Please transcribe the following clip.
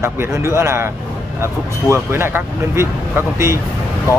Đặc biệt hơn nữa là phù hợp với lại các đơn vị, các công ty có.